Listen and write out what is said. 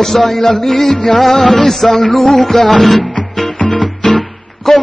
Y las niñas de San Lucas.